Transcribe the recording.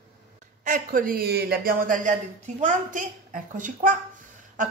Eccoli, li abbiamo tagliati tutti quanti, eccoci qua. A